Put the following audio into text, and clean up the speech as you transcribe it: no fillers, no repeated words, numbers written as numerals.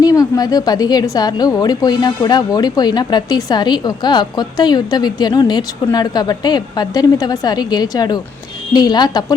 మహమ్మద్ 17 సార్లు ఓడిపోయినా కూడా ఓడిపోయిన ప్రతిసారి ఒక కొత్త యుద్ధ విద్యను నేర్చుకున్నాడు కాబట్టే 18వసారి గెలిచాడు. నీలా తప్పులు.